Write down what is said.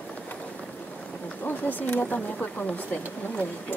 Entonces sí, ya también fue con usted, no me di cuenta.